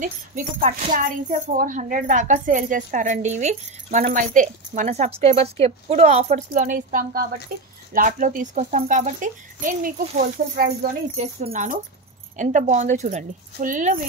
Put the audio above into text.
మీకు కట్ శారీసే 400 దాకా సేల్ చేస్తారండి ఇవి. మనమైతే మన సబ్స్క్రైబర్స్కి ఎప్పుడు ఆఫర్స్లోనే ఇస్తాం కాబట్టి, లాట్లో తీసుకొస్తాం కాబట్టి నేను మీకు హోల్సేల్ ప్రైస్లోనే ఇచ్చేస్తున్నాను. ఎంత బాగుందో చూడండి, ఫుల్.